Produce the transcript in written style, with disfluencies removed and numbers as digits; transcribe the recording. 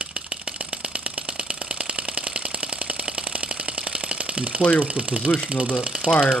You play with the position of that fire.